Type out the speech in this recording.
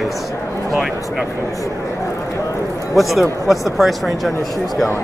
Pipes, knuckles. What's the price range on your shoes going?